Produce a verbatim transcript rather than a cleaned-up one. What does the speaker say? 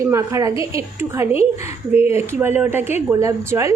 মাখার আগে একটুখানি কী বলে ওটাকে, গোলাপ জল।